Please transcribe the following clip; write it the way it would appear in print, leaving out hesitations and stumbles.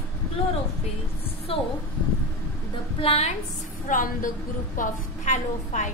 Chlorophyll. So the plants from the group of Thallophyta.